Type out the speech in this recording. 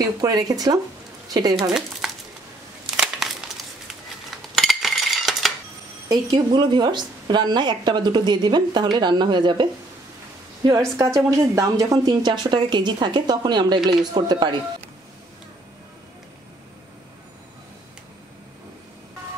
Cube করে রেখেছিলাম সেটা এভাবে। এই কিউবগুলো ভিউয়ার্স রান্নায় একটা বা দুটো দিয়ে দিবেন, তাহলে রান্না হয়ে যাবে। ভিউয়ার্স, কাঁচামরিচের দাম যখন 300-400 টাকা কেজি থাকে তখনই আমরা এগুলো ইউজ করতে পারি।